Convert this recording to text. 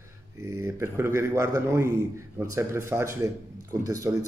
E per quello che riguarda noi non sempre è facile contestualizzare.